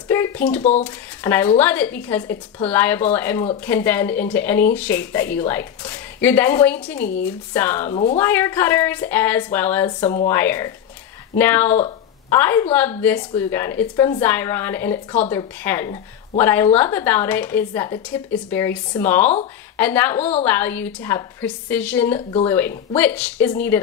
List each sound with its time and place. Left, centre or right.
0.6 s speech: centre
0.8 s a woman's voice: centre